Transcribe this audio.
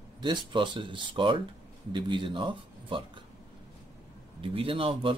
This process is called division of work. Division of work.